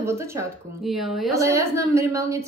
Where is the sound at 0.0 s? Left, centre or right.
Centre.